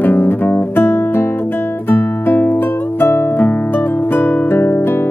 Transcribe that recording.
(no speech)